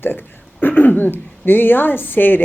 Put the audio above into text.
Dünya.